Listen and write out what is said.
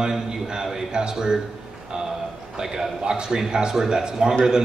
You have a password, like a lock screen password that's longer than